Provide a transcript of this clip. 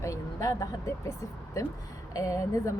Ayında daha depresiftim. Ne zaman